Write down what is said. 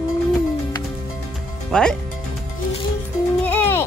What?